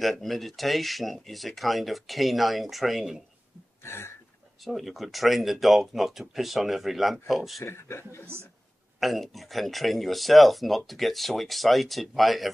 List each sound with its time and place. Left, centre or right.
0.0 s speech: centre
3.8 s a sound: left
4.6 s speech: centre
7.6 s speech: left
9.0 s speech: centre